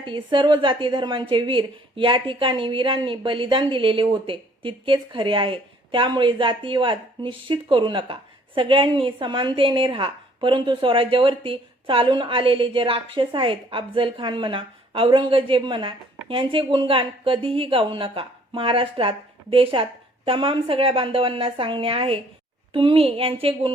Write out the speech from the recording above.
सर्व जाती धर्मांचे वीर या ठिकाणी वीरांनी बलिदान दिलेले होते, तितकेच खरे आहे. त्यामुळे जातीवाद निश्चित करू नका, सगळ्यांनी समानतेने राहा. परंतु स्वराज्यावरती चालून आलेले जे राक्षस आहेत, अफजल खान म्हणा, औरंगजेब म्हणा, यांचे गुणगान कधीही गाऊ नका. महाराष्ट्रात, देशात तमाम सगळ्या बांधवांना सांगणे आहे, तुम्ही यांचे गुण.